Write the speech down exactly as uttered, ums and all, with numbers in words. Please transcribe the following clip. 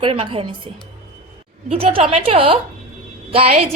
করে মাখাই নিছি। দুটো টমেটো গায়ে।